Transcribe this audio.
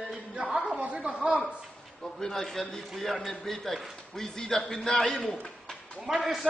دي حاجة بسيطة خالص. ربنا يخليك ويعمل بيتك ويزيدك من نعيمه. امال إيه؟